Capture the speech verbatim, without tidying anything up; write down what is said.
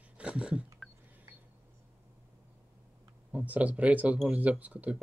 Вот сразу проверится возможность запуска той.